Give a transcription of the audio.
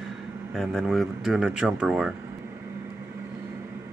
And then we'll do a jumper wire.